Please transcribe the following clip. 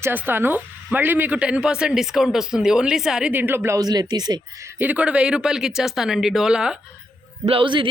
ఇచ్చేస్తాను. మళ్ళీ మీకు 10% డిస్కౌంట్ వస్తుంది. ఓన్లీ శారీ, దీంట్లో బ్లౌజులు తీసేయి. ఇది కూడా 1000 రూపాయలకి ఇచ్చేస్తానండి. డోలా బ్లౌజ్ ఇది.